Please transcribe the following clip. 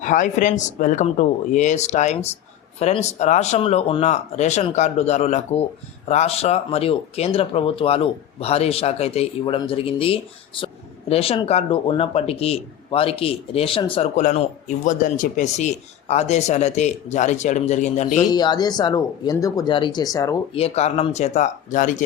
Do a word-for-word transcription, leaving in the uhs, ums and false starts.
Hi friends, welcome to A S Times. Friends, రాష్ట్రంలో ఉన్న ration కార్డుదారులకు రాష్ట్ర మరియు కేంద్ర ప్రభుత్వాలు భారీ షాక్ అయితే ఇవ్వడం జరిగింది. So ration card ఉన్నప్పటికీ వారికి రేషన్ సరుకులను ఇవ్వద్దని చెప్పేసి ఆదేశాలు అయితే జారీ చేయడం జరిగిందండి. ఈ ఆదేశాలు ఎందుకు జారీ చేశారు, ఏ కారణం చేత జారీ?